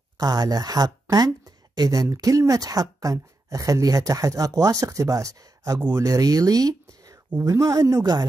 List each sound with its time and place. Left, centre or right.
0.2 s speech: right